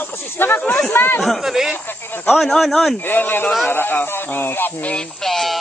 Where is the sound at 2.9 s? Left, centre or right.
Left.